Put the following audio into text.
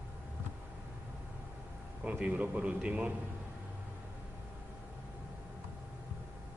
Configuro por último.